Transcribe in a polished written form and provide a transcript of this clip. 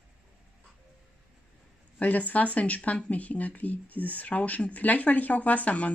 Weil das Wasser entspannt mich irgendwie, dieses Rauschen. Vielleicht, weil ich auch Wassermann